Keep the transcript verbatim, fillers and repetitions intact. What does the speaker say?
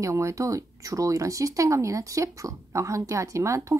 경우에도 주로 이런 시스템 감리는 티에프랑 함께 하지만 통.